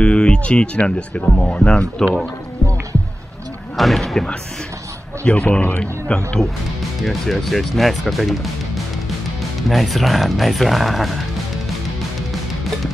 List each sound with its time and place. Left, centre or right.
0.0 s speech: centre
3.7 s speech: centre
5.2 s speech: centre
6.4 s speech: centre